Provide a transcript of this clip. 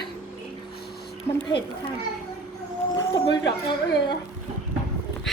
มันเผ็ดค่ะ จะไปจับเอาเอง